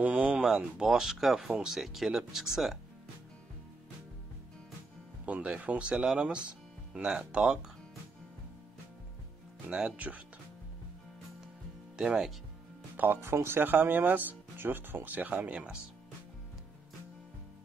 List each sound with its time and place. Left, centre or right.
0.0 s a sound: right
0.4 s speech: centre
5.2 s speech: right
9.7 s speech: centre
12.0 s speech: centre
12.9 s speech: right